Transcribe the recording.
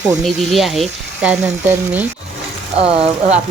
फोडणी दिली आहे. त्यानंतर मी आपलं.